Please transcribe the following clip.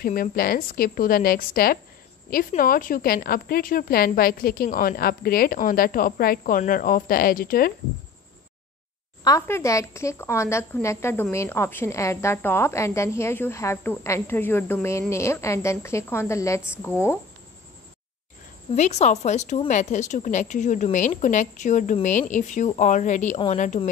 Premium plan, skip to the next step. If not, you can upgrade your plan by clicking on upgrade on the top right corner of the editor. After that, click on the connect a domain option at the top, and then here you have to enter your domain name and then click on the let's go. Wix offers two methods to connect to your domain. Connect your domain if you already own a domain.